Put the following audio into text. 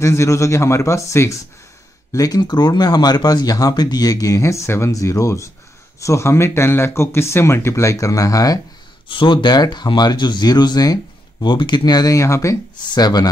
Zeros हो गए हमारे पास 6, लेकिन करोड़ में हमारे पास यहाँ पे दिए गए हैं 7 जीरोज। सो हमें 10 लाख को किससे मल्टीप्लाई करना है सो that हमारे जो जीरोज हैं वो भी कितने आ जाए यहाँ पे 7।